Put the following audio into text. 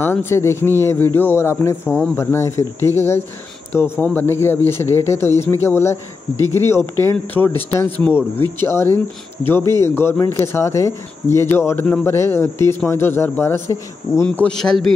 ध्यान से देखनी है वीडियो और आपने फॉर्म भरना है फिर, ठीक है गाइस। तो फॉर्म भरने के लिए अभी जैसे डेट है, तो इसमें क्या बोला है, degree obtained through distance mode which are in, जो भी गवर्नमेंट के साथ है, ये जो ऑर्डर नंबर है 30/5/2012 से, उनको शैल बी।